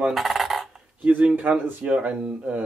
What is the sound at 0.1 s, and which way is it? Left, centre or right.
Coin, centre.